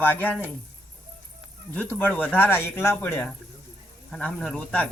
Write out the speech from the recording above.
વાગ્યા નહીં, જૂથ બળ વધારા એકલા પડ્યા અને આમને રોતા.